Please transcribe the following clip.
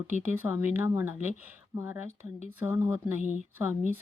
ते स्वामींना म्हणाले, महाराज, थंडी सहन होत नाही. स्वामी.